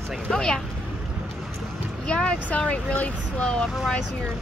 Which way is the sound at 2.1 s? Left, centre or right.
Centre.